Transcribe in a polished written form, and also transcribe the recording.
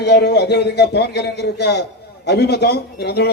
గారు, అదేవిధంగా పవన్ కళ్యాణ్ గారి యొక్క అభిమతం మీరందరూ.